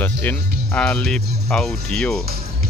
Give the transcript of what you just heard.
In Alip Audio.